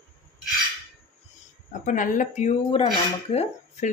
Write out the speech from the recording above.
அப்போ நல்லா பியூராக நமக்கு.